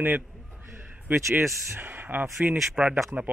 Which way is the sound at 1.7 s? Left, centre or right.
Right.